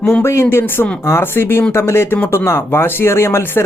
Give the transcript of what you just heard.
മുംബൈ ഇന്ത്യൻസും RCBയും തമ്മിലേറ്റുമുട്ടുന്ന വാശിയേറിയ മത്സരത്തിൽ.